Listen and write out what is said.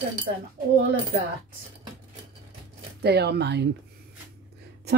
And all of that, they are mine.